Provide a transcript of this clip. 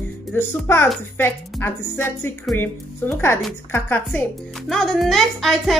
It's a super antiseptic cream. So look at it, Kakatin. Now the next item